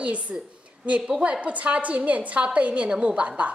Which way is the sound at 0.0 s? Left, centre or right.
Right.